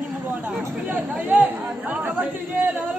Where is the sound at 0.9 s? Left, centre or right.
Right.